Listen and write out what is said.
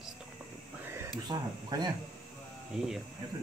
Susah makanya. Iya. Itu.